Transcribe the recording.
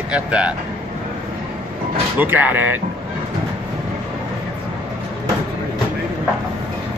At that. Look at it.